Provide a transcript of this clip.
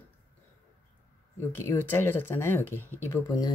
여기 요 잘려졌잖아요. 여기 이 부분은.